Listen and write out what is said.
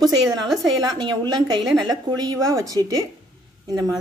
உப்பு செய்கிறதுனால செய்யலாம். நீங்கள் உள்ளங்கையில் நல்லா குழிவாக வச்சுட்டு இந்த மாதிரி.